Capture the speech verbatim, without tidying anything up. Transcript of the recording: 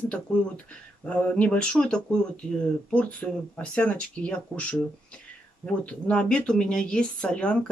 Такую вот небольшую такую вот порцию овсяночки я кушаю. Вот, на обед у меня есть солянка.